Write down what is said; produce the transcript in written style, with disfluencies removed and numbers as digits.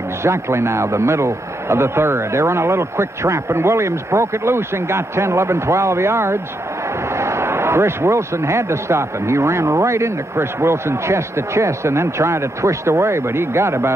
Exactly now, the middle of the third. They run a little quick trap, and Williams broke it loose and got 10, 11, 12 yards. Chris Wilson had to stop him. He ran right into Chris Wilson chest to chest and then tried to twist away, but he got about